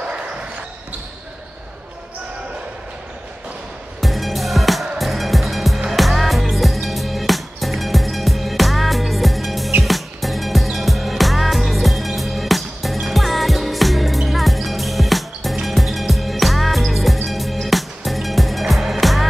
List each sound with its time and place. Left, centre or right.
0.0 s basketball bounce: right
4.0 s music: centre